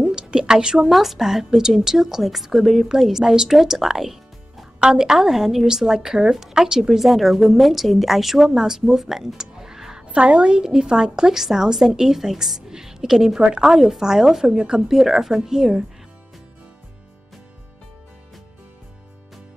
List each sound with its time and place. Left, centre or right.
0.0 s a woman's voice: centre
4.7 s a woman's voice: centre
10.0 s a woman's voice: right
13.7 s a woman's voice: centre